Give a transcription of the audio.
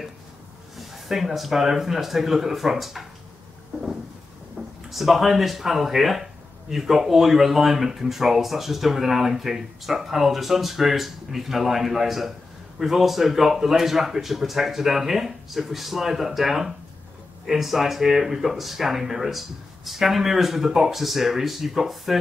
I think that's about everything. Let's take a look at the front. So behind this panel here, you've got all your alignment controls. That's just done with an Allen key. So that panel just unscrews and you can align your laser. We've also got the laser aperture protector down here. So if we slide that down, inside here we've got the scanning mirrors. Scanning mirrors with the Boxer series, you've got